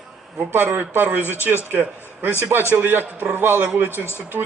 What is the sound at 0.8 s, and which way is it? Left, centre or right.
A man's voice, right.